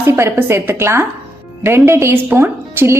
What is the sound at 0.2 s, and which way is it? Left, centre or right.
A woman's voice, right.